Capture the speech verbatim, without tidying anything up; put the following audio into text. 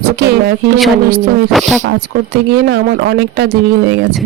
আজকে এই সমস্ত এক্সট্রা কাজ করতে গিয়ে না আমার অনেকটা দেরি হয়ে গেছে।